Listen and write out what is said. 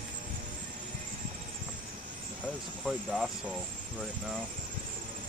The hive's quite docile right now.